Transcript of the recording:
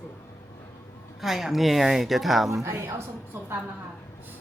ใครอ่ะ นี่ไงแกถาม ไอเอาส้มตำนะคะ